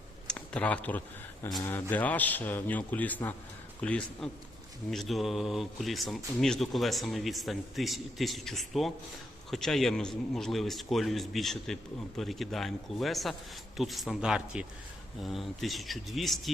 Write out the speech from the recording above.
Трактор DH, в нього між колесами відстань 1100, хоча є можливість колію збільшити, перекидаємо колеса. Тут в стандарті 1200.